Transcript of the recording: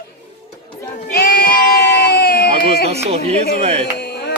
Augusto, dá um sorriso, velho.